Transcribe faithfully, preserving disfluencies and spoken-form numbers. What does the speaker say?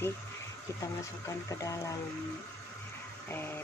Kita masukkan ke dalam eh,